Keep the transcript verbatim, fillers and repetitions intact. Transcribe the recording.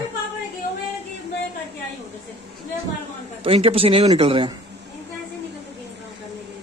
पापा ने किया, मैं मैं करके आई हूँ उधर से, मैं बार बार। तो इनके पसीने क्यों निकल रहे हैं? इनका ऐसे निकलते बिना काम करने के।